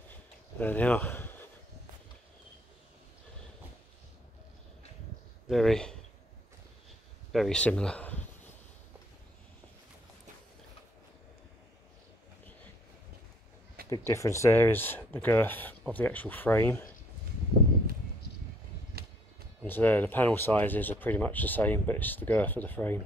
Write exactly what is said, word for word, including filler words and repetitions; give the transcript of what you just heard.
There they are. Very, very similar. Big difference there is the girth of the actual frame. And so there, the panel sizes are pretty much the same, but it's the girth of the frame.